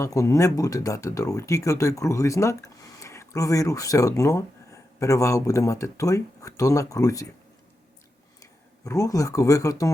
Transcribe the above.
Не буде дати дорогу. Тільки той круглий знак, круговий рух, все одно перевагу буде мати той, хто на крузі. Рух легкових автомобілів.